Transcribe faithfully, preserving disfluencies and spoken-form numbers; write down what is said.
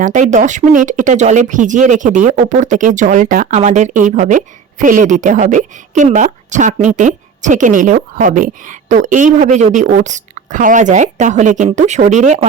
তাই দশ মিনিট এটা জলে ভিজিয়ে রেখে দিয়ে ওপর থেকে জলটা আমাদের এইভাবে ফেলে দিতে হবে, কিংবা ছাঁকনিতে ছেঁকে নিলেও হবে। তো এইভাবে যদি ওটস খাওয়া যায় তাহলে কিন্তু শরীরে।